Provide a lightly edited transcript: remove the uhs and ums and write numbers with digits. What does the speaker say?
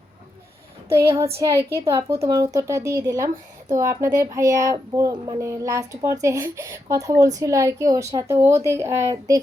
তো এই হচ্ছে আর কি। তো আপু তোমার উত্তরটা দিয়ে দিলাম। তো আপনাদের ভাইয়া মানে লাস্ট পর্যায়ে কথা বলছিল আর কি ওর সাথে, ও।